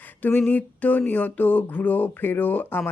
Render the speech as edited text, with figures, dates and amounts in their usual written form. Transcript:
তুমি নিত্য নিয়ত ঘুরো ফেরো।